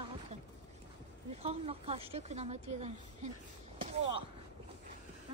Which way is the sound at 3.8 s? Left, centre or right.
Centre.